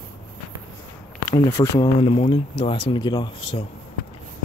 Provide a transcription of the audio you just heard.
I'm the first one on in the morning, the last one to get off, so.